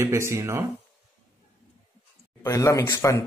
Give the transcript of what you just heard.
பேசிக்கணும். இப்போ எல்லாம் மிக்ஸ் பண்ணிட்டு.